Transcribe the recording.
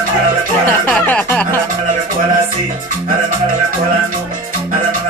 Arremángala, repújala así, arremángala, repújala no. Arremángala.